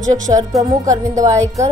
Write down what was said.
शहर प्रमुख अरविंद वाळेकर.